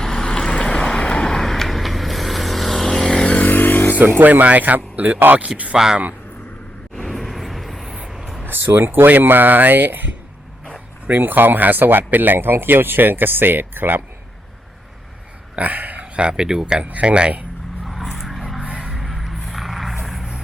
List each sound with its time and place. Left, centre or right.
0.0 s vehicle: centre
3.2 s vehicle: left
3.4 s vehicle: left
4.2 s speech: right
5.7 s speech: centre
6.9 s vehicle: centre
8.4 s speech: right
11.2 s speech: right
15.5 s speech: right; by 16.8 s centre
16.8 s speech: right
17.8 s vehicle: centre